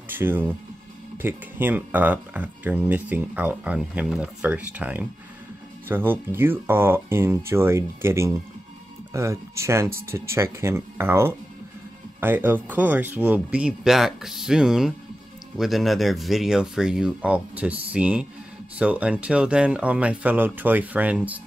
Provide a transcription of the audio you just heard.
to pick him up after missing out on him the first time. So I hope you all enjoyed getting a chance to check him out. I, of course, will be back soon with another video for you all to see. So until then, all my fellow toy friends,